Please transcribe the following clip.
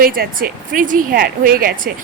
যাচ্ছে, ফ্রিজি হেয়ার হয়ে গেছে।